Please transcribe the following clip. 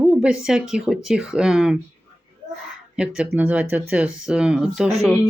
Без всяких отих, як це б називається, це то, що.